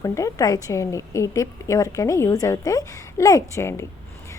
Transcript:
ఉంటే ట్రై చేయండి. ఈ టిప్ ఎవరికైనా యూజ్ అవుతే లైక్ చేయండి.